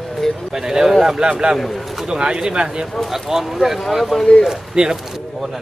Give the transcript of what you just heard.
ไปไหนแล้วล่ามผู้ต้องหาอยู่นี่มาเนี่ย นี่ครับ